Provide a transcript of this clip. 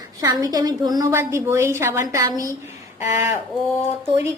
স্বামীকে আমি ধন্যবাদ দিব, এই সাবানটা আমি ও তৈরি।